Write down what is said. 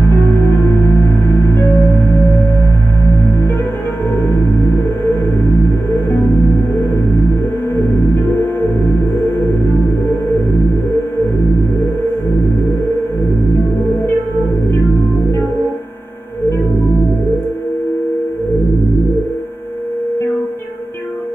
(no speech)